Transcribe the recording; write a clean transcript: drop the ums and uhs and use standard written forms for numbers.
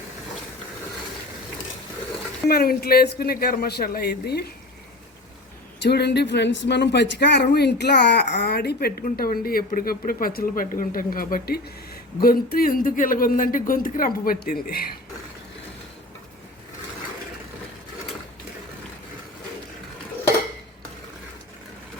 మనం ఇంట్లో వేసుకునే గరం మసాలా ఇది. చూడండి ఫ్రెండ్స్, మనం పచ్చికారం ఇంట్లో ఆడి పెట్టుకుంటామండి. ఎప్పటికప్పుడు పచ్చళ్ళు పట్టుకుంటాం కాబట్టి గొంతు ఎందుకు ఇలాగుందంటే గొంతుకి రంప పట్టింది.